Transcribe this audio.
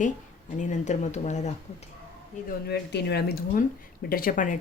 आणि नंतर मग तुम्हाला दाखवते. ही 2 वेळ 3 वेळा मी धुवून मिठाच्या पाण्यात.